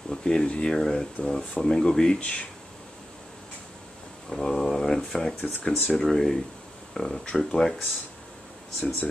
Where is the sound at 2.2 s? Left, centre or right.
Left.